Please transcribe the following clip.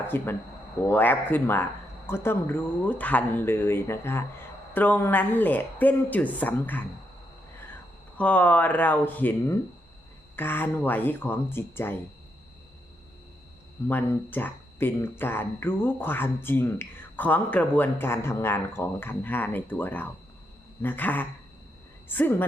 คิดมันแวบขึ้นมา ก็ต้องรู้ทันเลยนะคะ ตรงนั้นแหละเป็นจุดสำคัญ พอเราเห็นการไหวของจิตใจ มันจะเป็นการรู้ความจริงของกระบวนการทำงานของขันธ์ห้าในตัวเรานะคะ ซึ่งมัน